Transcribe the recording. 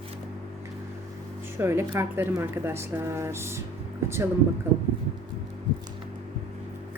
Şöyle kartlarım arkadaşlar. Açalım bakalım.